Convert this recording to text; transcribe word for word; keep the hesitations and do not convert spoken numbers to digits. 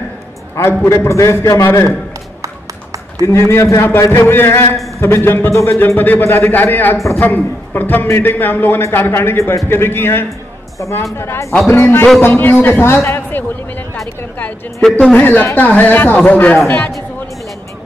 आज पूरे प्रदेश के हमारे इंजीनियर यहाँ बैठे हुए हैं, सभी जनपदों के जनपदीय पदाधिकारी। आज प्रथम प्रथम मीटिंग में हम लोगों ने कार्यकारिणी की बैठकें भी की हैं। तमाम अपनी इन दो पंक्तियों के साथ तरफ से होली मिलन कार्यक्रम का आयोजन कि तुम्हें लगता है ऐसा हो गया है। आज इस होली मिलन में।